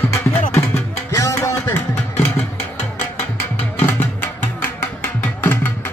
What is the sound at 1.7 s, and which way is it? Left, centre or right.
Music, left.